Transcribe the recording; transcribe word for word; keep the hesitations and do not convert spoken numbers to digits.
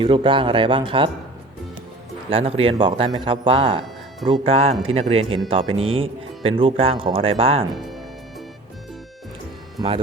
รูปร่างอะไรบ้างครับ แล้วนักเรียนบอกได้ไหมครับว่า รูปร่างที่นักเรียนเห็นต่อไปนี้ เป็นรูปร่างของอะไรบ้าง มาดู